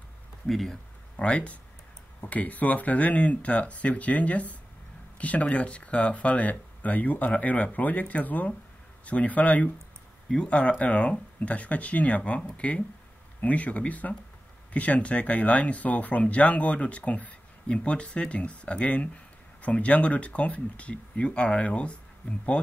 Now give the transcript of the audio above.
Media, right? Okay, so after then nita save changes, kisha nitakuja katika file la URL ya project as well. So kwenye file ya URL nitashuka chini hapa, okay, mwisho kabisa, kisha nitaweka hii line. So from django.conf import settings, again from django.conf urls import.